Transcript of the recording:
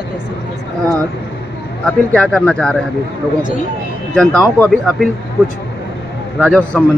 तहसील के। अपील क्या करना चाह रहे हैं अभी लोगों को, जनताओं को अभी अपील कुछ राजस्व संबंधी?